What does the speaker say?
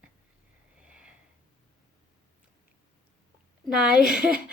นาย